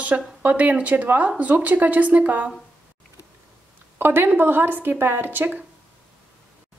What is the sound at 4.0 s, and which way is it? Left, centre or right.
Speech, right.